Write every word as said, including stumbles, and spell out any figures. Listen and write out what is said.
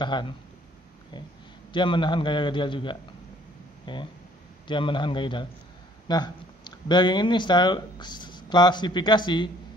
Tahan. Oke. Dia menahan gaya radial juga. Oke. Dia menahan gaya radial. Nah, bearing ini secara klasifikasi.